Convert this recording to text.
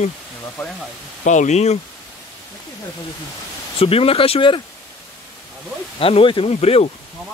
Paulinho. Subimos na cachoeira. À noite? À noite, num breu.